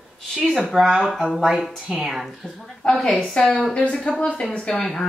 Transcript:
She's about a light tan. Okay, so there's a couple of things going on.